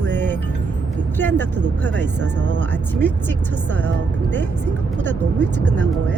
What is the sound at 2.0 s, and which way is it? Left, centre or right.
Speech, right.